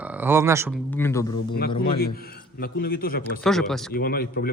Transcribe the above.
Головне, щоб міндобриво було нормально. На кунові теж пластикова. Тоже пластик? І вона і проблем.